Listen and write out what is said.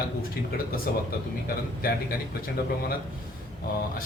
गोष्टींकडे कसं बघता तुम्ही? कारण त्या ठिकाणी प्रचंड प्रमाणात अशा